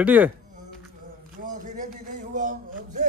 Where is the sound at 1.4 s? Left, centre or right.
Right.